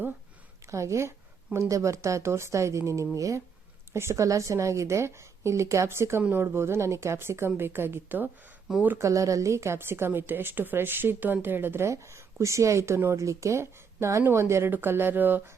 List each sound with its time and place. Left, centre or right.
0.7 s a woman's voice: right
3.9 s speech: right
4.2 s a woman's voice: right
9.0 s a woman's voice: right
11.9 s a woman's voice: right
14.7 s a woman's voice: right